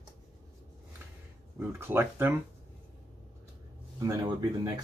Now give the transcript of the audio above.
We would collect them, and then it would be the next